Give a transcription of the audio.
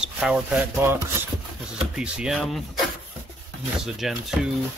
Powerpack box. This is a PCM. This is a Gen 2.